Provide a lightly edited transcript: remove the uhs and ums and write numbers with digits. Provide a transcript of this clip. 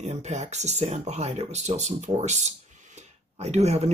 Impacts the sand behind it with still some force. I do have an